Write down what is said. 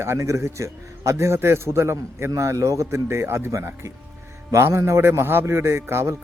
അനുഗ്രഹിച്ച് അദ്ദേഹത്തെ സുതലം എന്ന ലോകത്തിന്റെ അധിപനാക്കി. വാമനൻ അവിടെ മഹാബലിയുടെ കാവൽ.